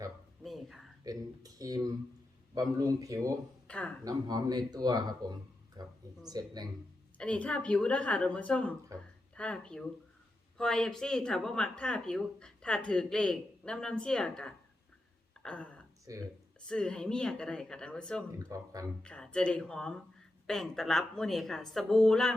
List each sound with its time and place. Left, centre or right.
0.4 s a sound: centre
1.0 s a sound: centre
2.6 s speech: centre
3.7 s speech: centre
4.0 s speech: centre
5.8 s a sound: centre
6.2 s speech: centre
7.2 s speech: centre
8.9 s speech: centre
9.3 s speech: centre
18.4 s speech: centre
19.0 s speech: centre